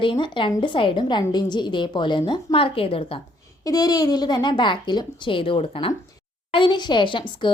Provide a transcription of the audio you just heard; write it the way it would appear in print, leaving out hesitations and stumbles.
രണ്ട് സൈഡും 2 ഇഞ്ച് ഇതേപോലെ ഒന്ന് മാർക്ക് ചെയ്തെടുക്കാം. ഇതേ രീതിയിൽ തന്നെ ബാക്കിലും ചെയ്ത് കൊടുക്കണം. അതിനുശേഷം.